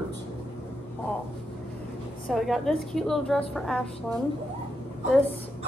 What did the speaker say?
Haul. So we got this cute little dress for Ashlynn. This